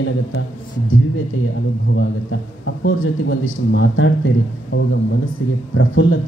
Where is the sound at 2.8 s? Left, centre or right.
Left.